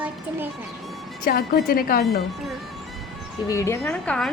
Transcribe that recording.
ചാക്കോച്ചനെ കാണണോ? ഈ വീഡിയോ കാണാൻ.